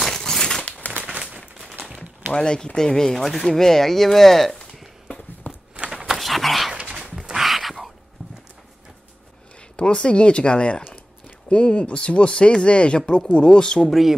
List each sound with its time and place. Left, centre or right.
0.1 s crumpling: centre
0.7 s crumpling: left
2.3 s speech: left; by 5.1 s centre
5.4 s walk: left
6.0 s a sound: centre
7.2 s a sound: centre
8.2 s clip-clop: centre
9.6 s speech: left
13.7 s speech: centre